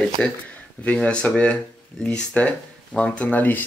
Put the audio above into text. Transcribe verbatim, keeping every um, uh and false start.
Wyjmę sobie listę, mam to na liście.